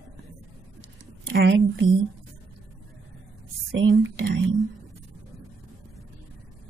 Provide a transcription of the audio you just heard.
At the same time.